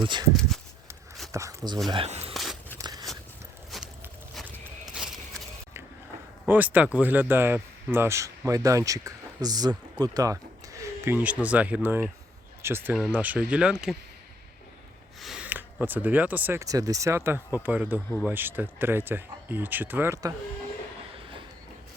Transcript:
Так, дозволяю. Ось так виглядає наш майданчик з кута північно-західної частини нашої ділянки. Оце дев'ята секція, 10-та, попереду ви бачите третя і четверта.